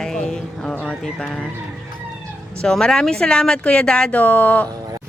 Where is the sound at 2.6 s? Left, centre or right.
Centre.